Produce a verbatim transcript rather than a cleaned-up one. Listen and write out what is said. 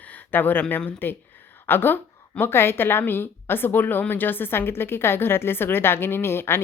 त्यावर रम्या म्हणते, अगं मग काय, त्याला आम्ही असं बोललो म्हणजे असं सांगितलं की काय घरातले सगळे दागिने ने आणि.